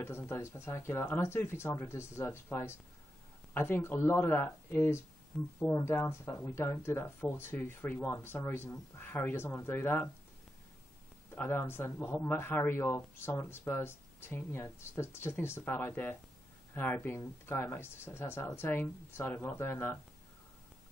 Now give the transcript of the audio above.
Doesn't do spectacular, and I do think Sandro does deserve his place. I think a lot of that is borne down to the fact that we don't do that 4-2-3-1. For some reason, Harry doesn't want to do that. I don't understand. Well, Harry or someone at the Spurs team, you know, just thinks it's a bad idea. Harry being the guy who makes success out of the team, decided we're not doing that.